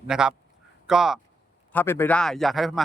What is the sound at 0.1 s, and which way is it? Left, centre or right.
Speech, centre.